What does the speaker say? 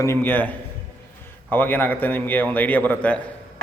ನಿಮಗೆ ಅವಾಗ ಏನಾಗುತ್ತೆ, ನಿಮಗೆ ಒಂದು ಐಡಿಯಾ ಬರುತ್ತೆ.